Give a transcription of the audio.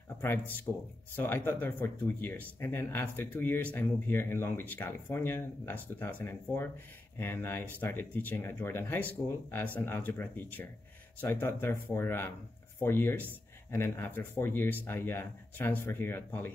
A private school. So I taught there for 2 years. And then after 2 years, I moved here in Long Beach, California, last 2004, and I started teaching at Jordan High School as an algebra teacher. So I taught there for 4 years. And then after 4 years, I transferred here at Poly.